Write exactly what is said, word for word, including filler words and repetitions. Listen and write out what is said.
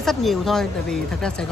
Sách nhiều thôi, tại vì thật ra Sài Gòn.